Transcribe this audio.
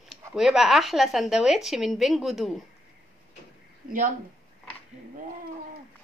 ويبقى أحلى سندوتش من بنجو دو. يلا.